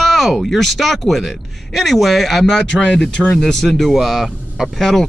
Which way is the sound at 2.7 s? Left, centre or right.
Left.